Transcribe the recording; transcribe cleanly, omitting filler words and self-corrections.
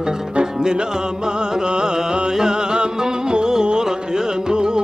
من القمرة يا أمورة يا نور.